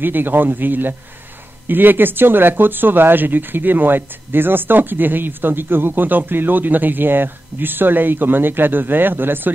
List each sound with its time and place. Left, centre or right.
0.0 s speech: right